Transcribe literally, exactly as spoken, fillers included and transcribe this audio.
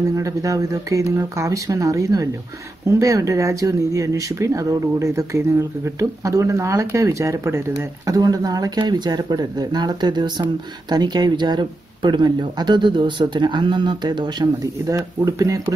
നിങ്ങളുടെ പിതാവ് ഇതൊക്കെ നിങ്ങൾക്ക് ആവശ്യമെന്ന് അറിയുന്നുവല്ലോ. മുമ്പേ അവന്റെ രാജ്യവും നീതി അന്വേഷിപ്പീൻ, അതോടുകൂടെ ഇതൊക്കെ നിങ്ങൾക്ക് കിട്ടും. അതുകൊണ്ട് നാളേക്കായി വിചാരപ്പെടരുത്. അതുകൊണ്ട് നാളേക്കായി വിചാരപ്പെടരുത്. നാളത്തെ ദിവസം തനിക്കായി വിചാരപ്പെടുമല്ലോ. അതത് ദിവസത്തിന് അന്നന്നത്തെ ദോഷം മതി. ഇത് ഉടുപ്പിനെ കുറിച്ച്.